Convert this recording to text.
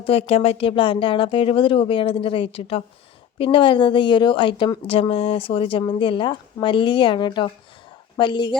വെക്കാൻ പറ്റിയ പ്ലാന്റാണ്. അപ്പോൾ 70 രൂപയാണ് ഇതിന്റെ റേറ്റ് കേട്ടോ. പിന്നെ വരുന്നത് ഈ ഒരു ഐറ്റം ജമന്തി അല്ല, മല്ലികയാണ് കേട്ടോ. മല്ലിക.